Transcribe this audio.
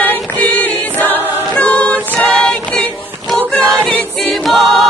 За рученьки, українці.